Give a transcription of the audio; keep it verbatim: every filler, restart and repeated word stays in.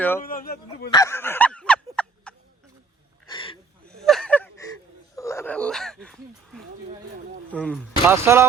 আসসালাম।